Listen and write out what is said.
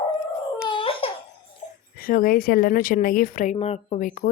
So guys, ಎಲ್ಲನೂ ಚೆನ್ನಾಗಿ fry ಮಾಡ್ಕೋಬೇಕು.